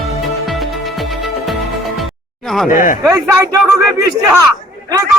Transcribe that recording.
এই সাইডটা কপি 20 টাকা। এই।